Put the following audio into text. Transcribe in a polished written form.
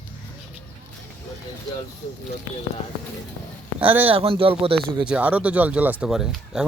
আরে এখন জল কোথায় শুকেছে, আরও তো জল চলে আসতে পারে এখন।